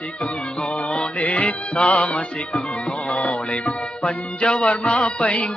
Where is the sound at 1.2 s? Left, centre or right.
Left.